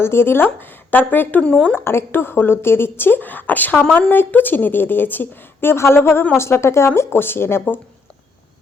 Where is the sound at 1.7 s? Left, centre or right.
Left.